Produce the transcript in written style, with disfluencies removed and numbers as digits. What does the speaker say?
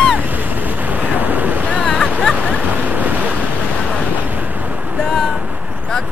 Да. Да. Как?